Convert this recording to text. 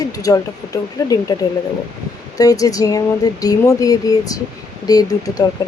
জলটা ফুটে উঠলে ডিমটা ঢেলে দেবো। তো এই যে ঝিঙের মধ্যে ডিমও দিয়ে দিয়েছি, দিয়ে দুটো তরকারি।